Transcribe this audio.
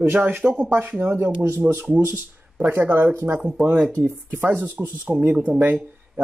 Eu já estou compartilhando em alguns dos meus cursos para que a galera que me acompanha, que faz os cursos comigo também,